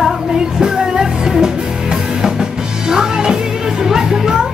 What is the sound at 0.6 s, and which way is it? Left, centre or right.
Music, centre.